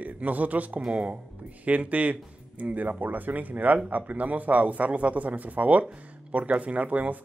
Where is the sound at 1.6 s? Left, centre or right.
Right.